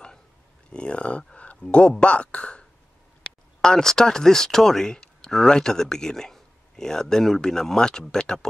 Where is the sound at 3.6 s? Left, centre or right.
Centre.